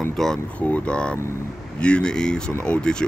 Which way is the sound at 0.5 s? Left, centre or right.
Centre.